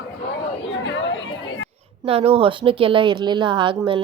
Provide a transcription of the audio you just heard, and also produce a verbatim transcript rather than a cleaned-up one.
ನಾನು ಹೊಸನಕ್ಕೆಲ್ಲ ಇರಲಿಲ್ಲ. ಆದಮೇಲೆ.